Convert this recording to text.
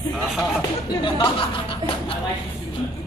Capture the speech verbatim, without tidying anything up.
I like you too much.